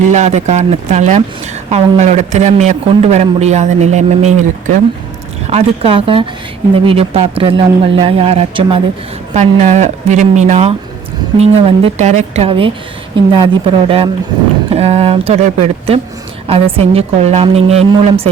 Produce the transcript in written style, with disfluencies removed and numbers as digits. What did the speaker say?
இல்லாத காரணத்தால் அவங்களோட திறமையை கொண்டு வர முடியாத நிலைமையுமே இருக்குது. அதுக்காக இந்த வீடியோ பார்க்குறதுல உங்களில் யாராச்சும் அது பண்ண விரும்பினா நீங்கள் வந்து டைரெக்டாகவே இந்த அதிபரோட தொடர்பு எடுத்து அதை செஞ்சு கொள்ளலாம். நீங்கள் என் மூலம்.